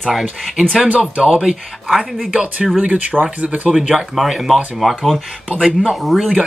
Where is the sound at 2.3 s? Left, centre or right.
Right.